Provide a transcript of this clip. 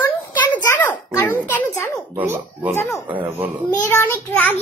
কেন জানো? কারণ কেন জানো? বলো বলো। জানো? হ্যাঁ বলো। মেয়েরা অনেক রাগী।